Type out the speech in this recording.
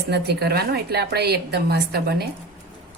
નથી કરવાનો, એટલે આપણે એકદમ મસ્ત બને.